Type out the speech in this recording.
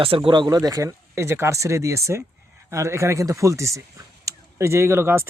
গাছের গোড়াগুলো দেখেন, এই যে কার ছেড়ে দিয়েছে, আর এখানে কিন্তু ফুলতিছে। এই যে এইগুলো গাছ।